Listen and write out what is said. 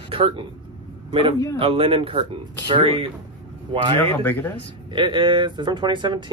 Curtain. Made of a linen curtain. Cute. Very wide. Do you know how big it is? It is from 2017.